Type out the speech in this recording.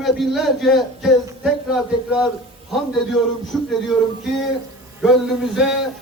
Binlerce kez tekrar tekrar hamd ediyorum, şükrediyorum ki gönlümüze.